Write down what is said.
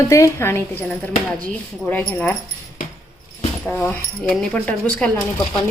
होते आणि त्याच्यानंतर मग आजी गोळ्या घेणार. आता यांनी पण टरबूज खाल्ला आणि पप्पांनी.